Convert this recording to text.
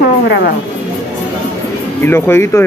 Juegos grabados. ¿Y los jueguitos de